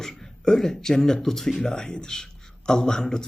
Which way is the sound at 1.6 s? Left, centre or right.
Centre.